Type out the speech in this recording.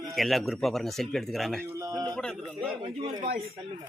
எல்லாம் குரூப்பாக பாருங்கள், செல்ஃபி எடுத்துக்கிறாங்க.